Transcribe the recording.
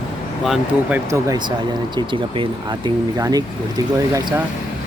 125 to guys ha. Yan ang chichikapin ng ating mechanic. Ulitin ko guys ha.